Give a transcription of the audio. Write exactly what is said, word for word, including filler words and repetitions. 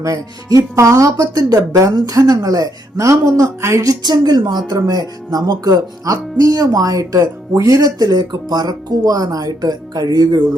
ഈ പാപത്തിന്റെ ബന്ധനങ്ങളെ നാം ഒന്ന് അഴിച്ചെങ്കിൽ മാത്രമേ നമുക്ക് ആത്മീയമായിട്ട് ഉയരത്തിലേക്ക് പറക്കുവാനായിട്ട് കഴിയുകയുള്ളൂ.